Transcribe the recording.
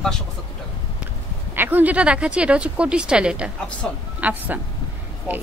575 টাকা। এখন যেটা দেখাচ্ছি এটা হচ্ছে কোটি স্টাইল, এটা আফসান। আফসান।